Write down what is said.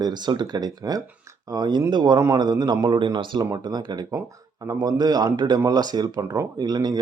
Result கிடைக்குங்க. இந்த உரமானது வந்து நம்மளுடைய நர்சரியில் மட்டும்தான் கிடைக்கும். நம்ம வந்து 100 ml sale பண்ணுறோம். இல்லை நீங்கள்.